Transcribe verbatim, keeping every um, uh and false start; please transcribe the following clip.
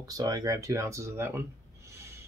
So I grabbed two ounces of that one.